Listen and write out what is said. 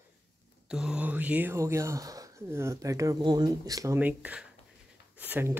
तो ये हो गया पैडरबोर्न इस्लामिक सेंटर।